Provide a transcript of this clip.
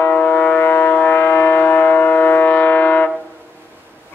(no speech)